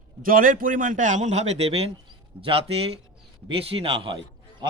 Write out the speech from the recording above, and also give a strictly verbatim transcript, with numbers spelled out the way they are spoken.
জলের পরিমাণটা এমনভাবে দেবেন যাতে বেশি না হয়।